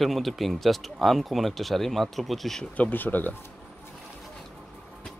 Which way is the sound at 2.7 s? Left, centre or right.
Left.